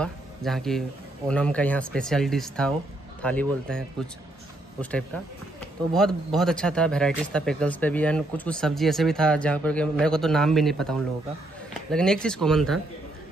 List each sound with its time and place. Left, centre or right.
0.0 s speech: centre
5.9 s speech: centre